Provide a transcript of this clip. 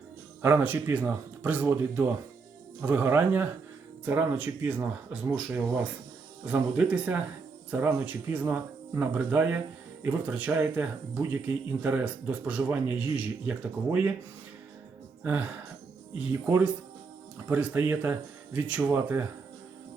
Рано чи пізно призводить до вигорання, це рано чи пізно змушує вас занудитися, це рано чи пізно набридає, і ви втрачаєте будь-який інтерес до споживання їжі як такової, її користь перестаєте відчувати.